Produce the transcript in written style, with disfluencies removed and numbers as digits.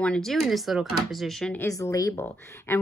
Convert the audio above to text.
Want to do in this little composition is label. And